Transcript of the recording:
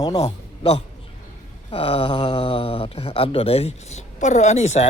เนาะ เนาะ อันเดียวได้ ปะ อันนี้แส